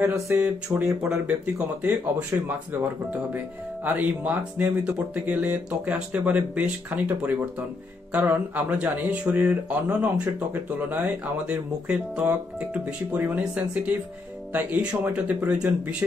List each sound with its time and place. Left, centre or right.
0.0 s speech: right
1.2 s speech: centre